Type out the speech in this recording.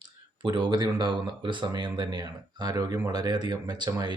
പുരോഗതി ഉണ്ടാകുന്ന ഒരു സമയം തന്നെയാണ്. ആരോഗ്യം വളരെയധികം മെച്ചമായി.